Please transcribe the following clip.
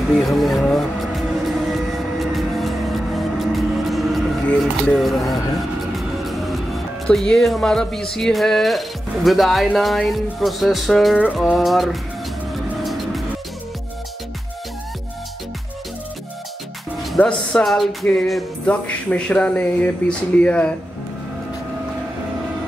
अभी हम यहाँ गेम प्ले हो रहा है। तो ये हमारा पीसी है with i9 processor और 10 साल के दक्ष मिश्रा ने ये पीसी लिया है।